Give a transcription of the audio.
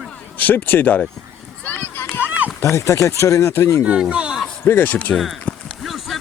Szybciej, Darek. Darek, tak jak wczoraj na treningu. Biegaj szybciej.